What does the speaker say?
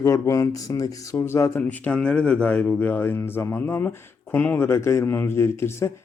Bağıntısındaki soru zaten üçgenlere de dahil oluyor aynı zamanda ama konu olarak ayırmamız gerekirse.